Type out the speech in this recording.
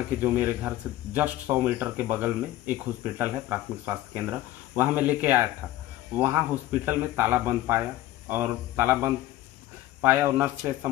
कि जो मेरे घर से जस्ट 100 मीटर के बगल में एक हॉस्पिटल है, प्राथमिक स्वास्थ्य केंद्र, वहाँ मैं लेके आया था। वहाँ हॉस्पिटल में ताला बंद पाया और नर्स से।